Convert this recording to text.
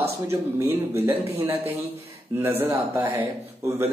Last में जो main villain कहीं ना कहीं नजर आता है, वो विलन।